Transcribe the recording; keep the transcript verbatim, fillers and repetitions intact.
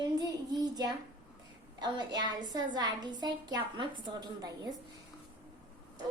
Şimdi yiyeceğim. Ama yani söz verdiysek yapmak zorundayız.